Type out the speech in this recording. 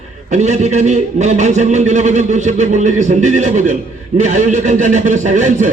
आणि या ठिकाणी मला मान सन्मान दिल्याबद्दल, दोन शब्द बोलण्याची संधी दिल्याबद्दल मी आयोजकांच्या आणि आपल्या सगळ्यांचं.